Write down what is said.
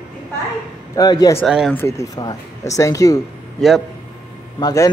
55? Yes, I am 55. Thank you. Yep. Maganda.